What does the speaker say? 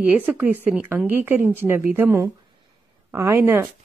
యేసుక్రీస్తుని అంగీకరించిన విధము, ఆయన